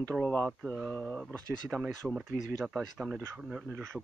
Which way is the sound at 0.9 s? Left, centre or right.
Centre.